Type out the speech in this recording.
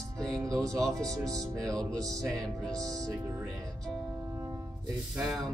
Thing those officers smelled was Sandra's cigarette. They found